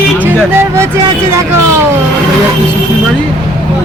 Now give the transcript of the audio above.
সুন্দর বসে আছে দেখো। শ্বশুর বাড়ি।